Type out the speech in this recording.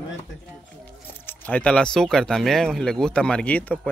Ahí está el azúcar también, si les gusta amarguito, pues.